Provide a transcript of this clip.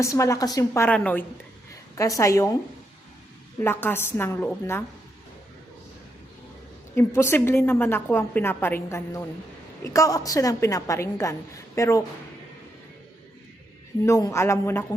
Mas malakas yung paranoid kaysa yung lakas ng loob na imposible naman ako ang pinaparinggan nun. Ikaw actually ang pinaparinggan. Pero nung alam mo na kung